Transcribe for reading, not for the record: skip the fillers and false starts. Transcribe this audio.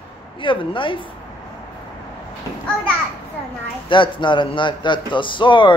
You have a knife? Oh, that's a knife. That's not a knife, that's a sword.